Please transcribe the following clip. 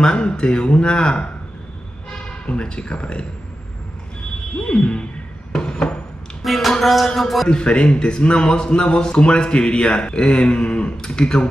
Amante, una chica para él. Diferentes, una voz, ¿cómo la escribiría? Que